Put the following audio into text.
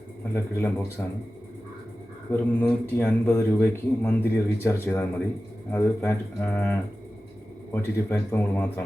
നല്ല കിടിലം ബോക്സാണ്. വെറും 150 രൂപയ്ക്ക് മന്ത്ലി റീചാർജ് ചെയ്താൽ മതി. അത് OTT പ്ലാറ്റ്ഫോമുകൾ മാത്രം.